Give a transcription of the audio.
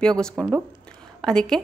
ಉಪಯೋಗಿಸ್ಕೊಂಡು ಅದಕ್ಕೆ.